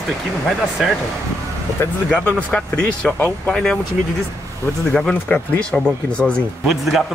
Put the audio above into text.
Aqui não vai dar certo. Vou até desligar pra não ficar triste, ó. Ó o painel multimídia disso. Vou desligar pra não ficar triste, ó o banquinho sozinho. Vou desligar pra